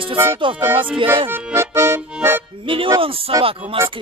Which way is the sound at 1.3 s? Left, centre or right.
Right.